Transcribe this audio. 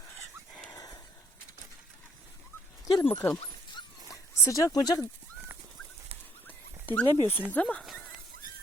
Gelin bakalım. Sıcak mıcak dinlemiyorsunuz ama.